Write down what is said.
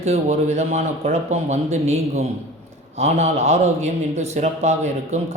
ஒரு விதமான குழப்பம் வந்து நீங்கும். ஆனால் ஆரோக்கியம் இன்று சிறப்பாக இருக்கும்.